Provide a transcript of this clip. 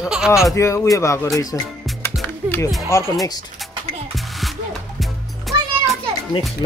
त्यो उयो भएको रहेछ। त्यो अर्को नेक्स्ट। नेक्स्ट।